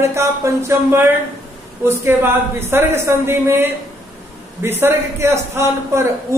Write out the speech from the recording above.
का पंचम वर्ण, उसके बाद विसर्ग संधि में विसर्ग के स्थान पर उ।